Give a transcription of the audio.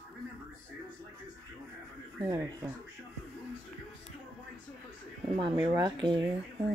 Mommy rocking you.